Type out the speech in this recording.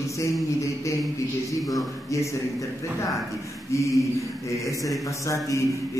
I segni dei tempi che esigono di essere interpretati, di essere passati.